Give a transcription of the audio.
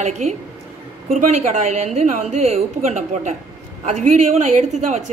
நாளைக்கு குர்பானி கடாயிலேருந்து நான் வந்து உப்பு கண்டம் போட்டேன். அது வீடியோவும் நான் எடுத்து தான்.